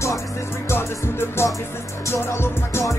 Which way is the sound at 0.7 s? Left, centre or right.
Left.